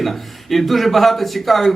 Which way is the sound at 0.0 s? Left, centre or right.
Centre.